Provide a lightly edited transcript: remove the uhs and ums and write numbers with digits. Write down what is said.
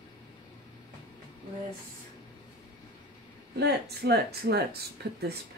Let's put this